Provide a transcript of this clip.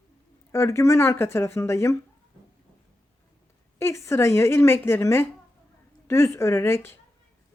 Örgümün arka tarafındayım. İlk sırayı ilmeklerimi düz örerek.